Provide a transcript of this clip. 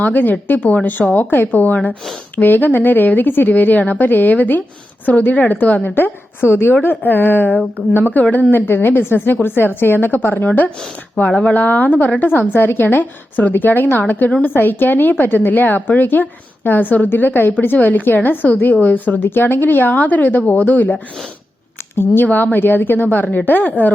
ആകെ ഞെട്ടിപ്പോവാണ്, ഷോക്കായി പോവാണ്. വേഗം തന്നെ രേവതിക്ക് ചിരി വരികയാണ്. അപ്പൊ രേവതി ശ്രുതിയുടെ അടുത്ത് വന്നിട്ട് ശ്രുതിയോട് നമുക്ക് ഇവിടെ നിന്നിട്ട് തന്നെ ബിസിനസിനെ കുറിച്ച് ചർച്ച ചെയ്യാന്നൊക്കെ പറഞ്ഞുകൊണ്ട് വളവളാന്ന് പറഞ്ഞിട്ട് സംസാരിക്കുകയാണേ. ശ്രുതിക്കാണെങ്കിൽ നാണക്കേട് കൊണ്ട് സഹിക്കാനേ പറ്റുന്നില്ല. അപ്പോഴേക്ക് ശ്രുതിയുടെ കൈപ്പിടിച്ച് വലിക്കുകയാണ്. ശ്രുതിക്കാണെങ്കിൽ യാതൊരുവിധ ബോധവുമില്ല. ഇങ്ങി വാ മര്യാദയ്ക്കെന്ന് പറഞ്ഞിട്ട്.